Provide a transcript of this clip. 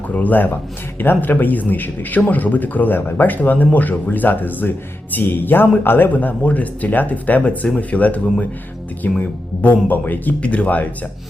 Королева. І нам треба її знищити. Що може робити королева? Як бачите, вона не може вилізати з цієї ями, але вона може стріляти в тебе цими фіолетовими такими бомбами, які підриваються.